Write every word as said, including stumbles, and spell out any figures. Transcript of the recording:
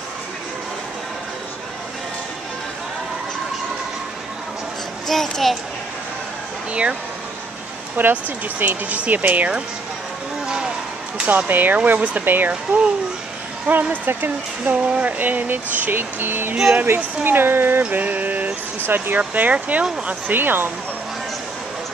Deer. What else did you see? Did you see a bear? No. You saw a bear? Where was the bear? Ooh, we're on the second floor and it's shaky. That makes me nervous. You saw deer up there too? I see 'em.